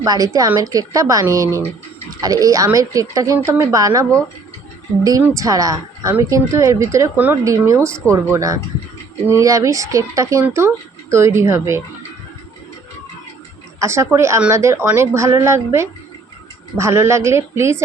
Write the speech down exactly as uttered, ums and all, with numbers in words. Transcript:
বাড়িতে আমের কেকটা বানিয়ে নিন। আর এই আমের কেকটা কিন্তু আমি বানাবো ডিম ছাড়া, আমি কিন্তু এর ভিতরে কোনো ডিম ইউজ করব না। নিরামিষ কেকটা কিন্তু তৈরি হবে। আশা করি আপনাদের অনেক ভালো লাগবে। ভালো লাগলে প্লিজ।